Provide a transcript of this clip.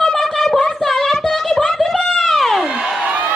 মার্কায় ভোট চাই, আপনারা কি ভোট দিবেন?